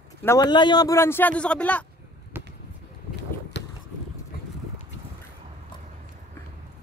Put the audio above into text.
Nawala yung ambulansya doon sa kabila.